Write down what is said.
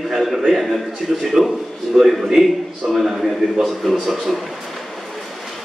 ख्याल गर्दै हामी अलिकति छिटो छिटो गऱ्यौँ भने समयलाई हामी अलिकति बचत गर्न सक्छौँ।